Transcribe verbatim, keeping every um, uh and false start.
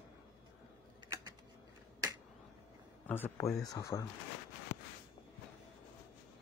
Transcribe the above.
No se puede zafar.